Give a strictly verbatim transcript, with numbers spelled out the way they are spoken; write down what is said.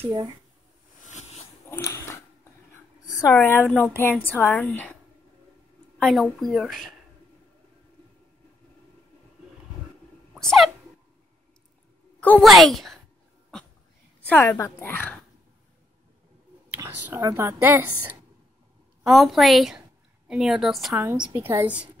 Here. Sorry, I have no pants on. I know, weird. What's that? Go away! Sorry about that. Sorry about this. I won't play any of those songs because